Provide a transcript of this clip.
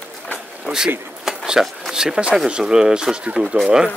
Sì. Sei passato sostituto, eh?